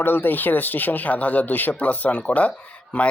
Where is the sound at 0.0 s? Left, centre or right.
Left.